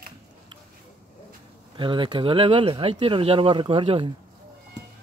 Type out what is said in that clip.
Pero de que duele, duele. Ay, tiro, ya lo voy a recoger yo.